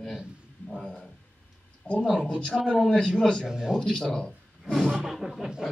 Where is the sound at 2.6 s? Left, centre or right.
Centre.